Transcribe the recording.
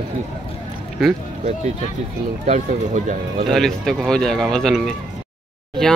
35, 36, 40 तक हो जाएगा। 40 तक हो जाएगा वज़न में। यहाँ।